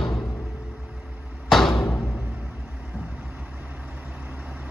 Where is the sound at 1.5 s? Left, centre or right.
Centre.